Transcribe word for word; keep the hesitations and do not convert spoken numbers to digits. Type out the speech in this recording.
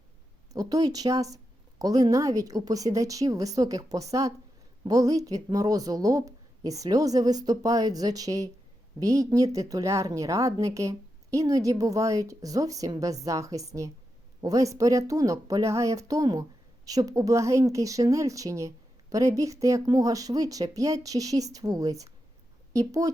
У той час, коли навіть у посідачів високих посад болить від морозу лоб і сльози виступають з очей, бідні титулярні радники іноді бувають зовсім беззахисні. Увесь порятунок полягає в тому, щоб у благенькій шинельчині перебігти якмога швидше п'ять чи шість вулиць, і потім.